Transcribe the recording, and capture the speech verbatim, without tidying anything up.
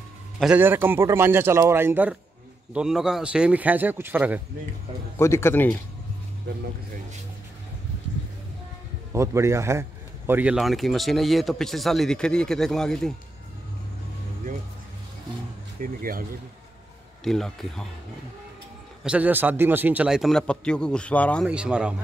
अच्छा जरा कंप्यूटर मांझा चलाओ राजेंद्र, दोनों का सेम ही खेच है, कुछ फ़र्क है? नहीं, कोई दिक्कत नहीं है, दोनों की सही है। बहुत बढ़िया है। और ये लान की मशीन है, ये तो पिछले साल ही दिखे थी, ये कितने कमा गई थी? तीन के आगे। तीन लाख की, हाँ। अच्छा जरा सादी मशीन चलाई तो मैंने पत्तियों की उसमें आराम है, इसमें आराम है।